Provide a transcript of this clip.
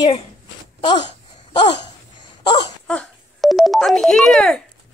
Here. Oh, oh, oh, oh. I'm here.